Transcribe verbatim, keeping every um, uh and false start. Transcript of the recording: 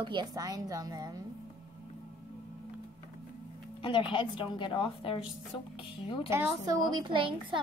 Signs on them. And their heads don't get off. They're just so cute. And also we'll be playing some.